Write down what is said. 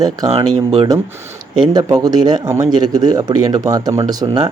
காணியும் வீடும் எந்த பகுதியில் அமைஞ்சிருக்குது அப்படி என்று பார்த்தோம்னு சொன்னால்,